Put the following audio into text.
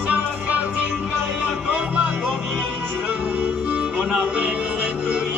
Kartinka jako makovíčka, ona preletu.